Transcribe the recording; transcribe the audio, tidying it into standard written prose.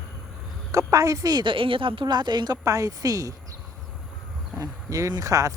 ก็ไปสิ ตัวเองจะทำธุระตัวเองก็ไปสิ ยืนขา